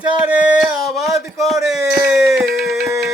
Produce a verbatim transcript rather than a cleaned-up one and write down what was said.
চারে আবাদ করে।